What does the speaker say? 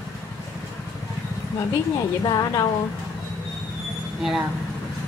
Mà biết nhà chị ba ở đâu không? Nghe đâu?